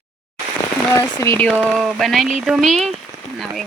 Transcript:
બસ, video બનાવી લીધો મેં. હવે.